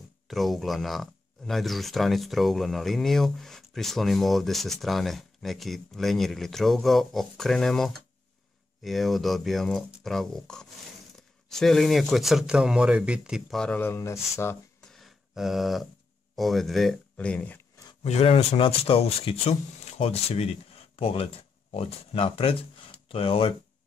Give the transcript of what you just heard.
Trougla na najdužu stranicu trougla na liniju, prislonimo ovde sa strane neki lenjir ili trougao, okrenemo i evo dobijamo pravugao. Sve linije koje crtamo moraju biti paralelne sa ove dve linije. U međuvremenu sam nacrtao ovu skicu, ovde se vidi pogled od napred, to je ovaj.